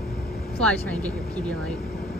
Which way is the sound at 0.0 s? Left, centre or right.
Left.